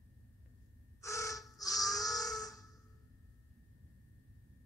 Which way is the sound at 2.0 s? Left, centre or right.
Centre.